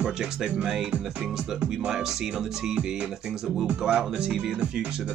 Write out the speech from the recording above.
Projects they've made and the things that we might have seen on the TV and the things that will go out on the TV in the future.